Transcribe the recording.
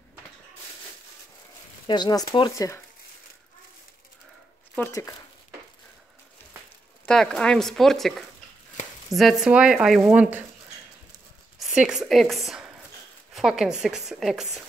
Я же на спорте. Спортик. Так, I'm спортик. That's why I want 6X. Fucking 6X.